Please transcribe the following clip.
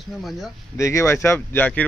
इसमें मांझा। देखिए भाई साहब, जाकिर।